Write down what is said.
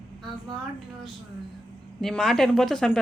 నా మాట. నీ మాట వినపోతే చంపేస్తా.